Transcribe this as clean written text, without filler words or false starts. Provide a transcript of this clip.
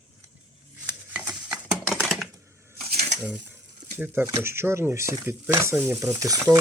Так. Ці також чорні, всі підписані, протестовані.